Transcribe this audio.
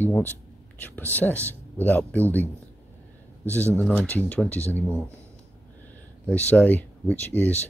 He wants to possess without building. This isn't the 1920s anymore. They say, which is